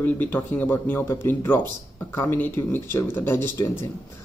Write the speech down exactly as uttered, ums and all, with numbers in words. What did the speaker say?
We'll be talking about Neopeptine drops, a carminative mixture with a digestive enzyme.